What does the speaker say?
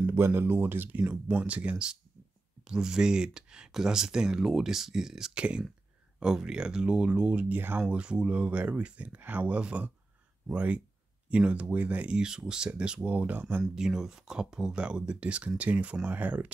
When the Lord is, you know, once again revered, because that's the thing, the Lord is king over the earth. The Lord Yahweh is ruler over everything. However, right, you know, the way that Esau set this world up, and, you know, couple that with the discontinue from our heritage.